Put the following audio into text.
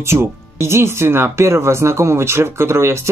YouTube. Единственного первого знакомого человека, которого я встретил,